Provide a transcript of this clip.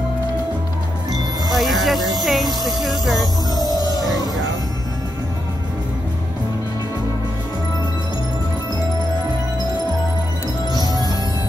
Well, you just changed the Cougars. There you go.